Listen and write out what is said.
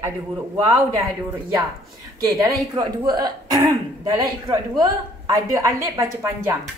Ada huruf waw dan ada huruf ya. Okey, dalam Iqra' 2 ada alif baca panjang.